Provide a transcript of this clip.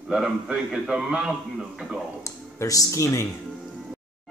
Let 'em think it's a mountain of gold. They're scheming.